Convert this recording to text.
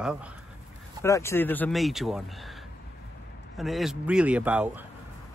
But actually there's a major one, and it is really about